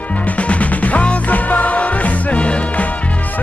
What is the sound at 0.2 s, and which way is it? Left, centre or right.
Music, left.